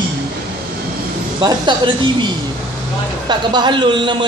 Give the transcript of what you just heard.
Batap pada TV. Tak ke bahalul nama.